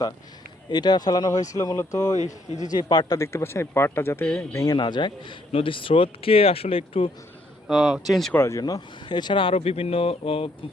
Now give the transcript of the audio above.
এটা ফেলানো হয়েছিল মূলত এই যে পাড়টা দেখতে পাচ্ছেন, এই পাড়টা যাতে ভেঙে না যায়, নদীর স্রোতকে আসলে একটু চেঞ্জ করার জন্য। এছাড়া আরও বিভিন্ন।